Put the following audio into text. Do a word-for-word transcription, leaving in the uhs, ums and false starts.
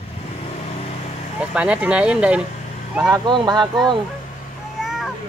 Vespanya dinaikin enggak ini? Mbah Akung, Mbah Akung.